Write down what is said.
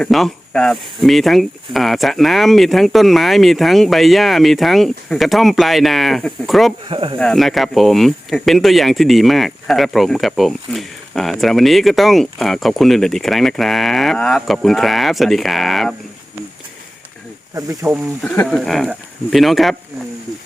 เนาะ ครับ มีทั้งสระน้ำมีทั้งต้นไม้ มีทั้งใบหญ้ามีทั้งกระท่อมปลายนาครบนะครับผมเป็นตัวอย่างที่ดีมากครับผมครับผมสำหรับวันนี้ก็ต้องขอบคุณลุงเดชอีกครั้งนะครับ ขอบคุณครับ สวัสดีครับ ท่านผู้ชม พี่น้องครับ